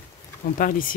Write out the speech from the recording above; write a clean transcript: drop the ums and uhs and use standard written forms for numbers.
On parle ici.